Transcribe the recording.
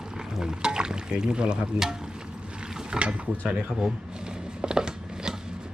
ครับผม โอเค ยุบแล้วครับนี่ ใบมะกรูดใส่เลยครับผม